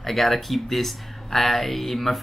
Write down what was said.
I gotta keep this. My